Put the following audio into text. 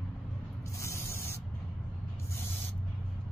(no speech)